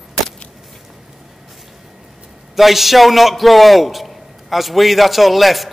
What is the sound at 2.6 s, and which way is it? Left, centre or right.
A man's voice, centre.